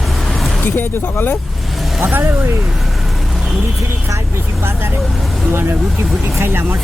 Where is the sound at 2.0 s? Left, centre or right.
Right.